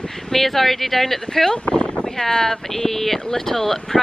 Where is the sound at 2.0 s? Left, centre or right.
Centre.